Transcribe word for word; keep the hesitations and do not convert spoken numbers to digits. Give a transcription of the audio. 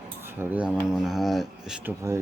Sorry, আমার মনে হয় স্টপ হয়ে।